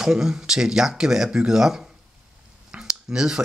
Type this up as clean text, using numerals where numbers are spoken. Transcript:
Til et jagtgevær er bygget op. Nede for.